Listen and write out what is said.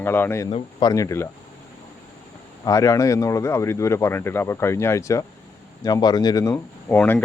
ഞങ്ങളാണ് എന്ന് പറഞ്ഞിട്ടില്ല. ആരാണ് എന്നുള്ളത് അവരിതുവരെ പറഞ്ഞിട്ടില്ല. അപ്പോൾ കഴിഞ്ഞ ആഴ്ച ഞാൻ പറഞ്ഞിരുന്നു, ഓണം.